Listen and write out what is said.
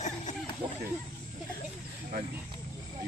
Okay. And